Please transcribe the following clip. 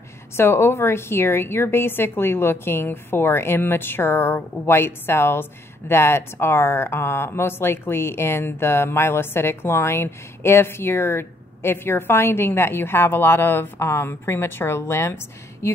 So over here, you're basically looking for immature white cells that are most likely in the myelocytic line. If you're finding that you have a lot of premature lymphs, you